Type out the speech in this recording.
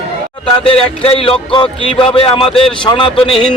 তাদের একটাই লক্ষ্য, কিভাবে আমাদের সনাতনী হিন্দু।